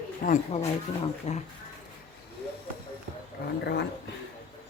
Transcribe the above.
ร้อนเข้าไว้พี่น้องจ้า ร้อนร้อน